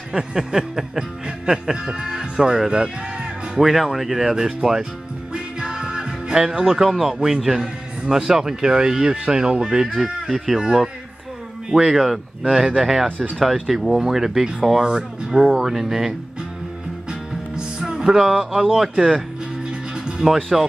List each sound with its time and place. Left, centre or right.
0.1 s speech: centre
5.3 s music: centre
6.8 s speech: centre
17.1 s music: right
18.1 s speech: centre